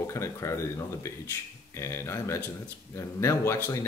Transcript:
Kind of crowded in on the beach, and I imagine that's and now. Well, actually,